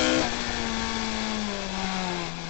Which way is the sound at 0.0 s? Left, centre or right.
Left.